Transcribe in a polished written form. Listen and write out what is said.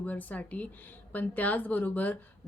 लिव्हरसाठी, पण त्याचबरोबर.